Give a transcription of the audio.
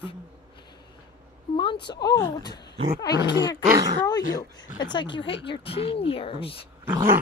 Months old. I can't control you. It's like you hit your teen years.